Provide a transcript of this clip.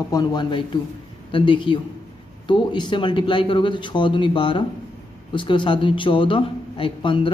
Upon 1/2। तो देखियो तो इससे मल्टीप्लाई करोगे तो 6 दूनी 12, उसके बाद 7 दूनी 14, 1 15।